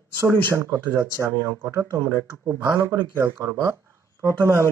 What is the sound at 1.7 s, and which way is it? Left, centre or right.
Speech, right.